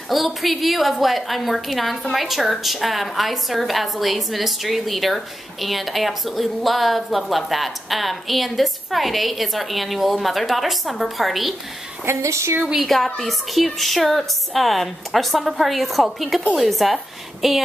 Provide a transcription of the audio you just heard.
A little preview of what I'm working on for my church. I serve as a ladies ministry leader, and I absolutely love, love, love that. And this Friday is our annual mother-daughter slumber party. And this year we got these cute shirts. Our slumber party is called Pinkapalooza.